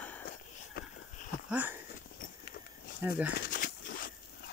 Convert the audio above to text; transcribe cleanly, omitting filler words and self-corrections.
Opa. Evo ga.